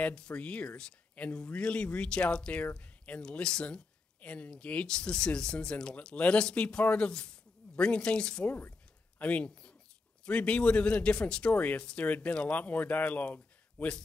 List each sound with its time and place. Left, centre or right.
0.0 s speech: centre